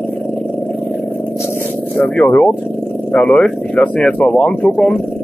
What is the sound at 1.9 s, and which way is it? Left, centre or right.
Speech, left.